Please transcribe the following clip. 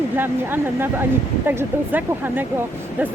Dla mnie Anna Ani także do Zakochanego.